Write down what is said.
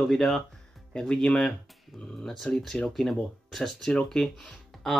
Videa, jak vidíme, necelý 3 roky nebo přes 3 roky. A